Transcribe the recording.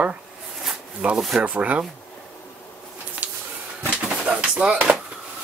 Another pair for him. That's that.